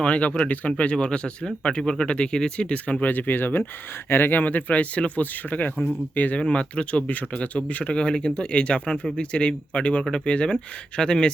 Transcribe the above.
অনেক আপুরা ডিসকাউন্ট প্রাইসে বরকা চাচ্ছিলেন, পার্টি বরকাটা দেখিয়ে দিচ্ছি, ডিসকাউন্ট প্রাইসে পেয়ে যাবেন। এর আগে আমাদের প্রাইস ছিল 2500 টাকা, এখন পেয়ে যাবেন মাত্র 2400 টাকা। 2400 টাকা হলে কিন্তু এই জাফরান ফেব্রিক্সের এই পার্টি বরকাটা পেয়ে যাবেন, সাথে।